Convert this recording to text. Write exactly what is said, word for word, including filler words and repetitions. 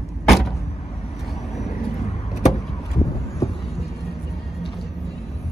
(no speech)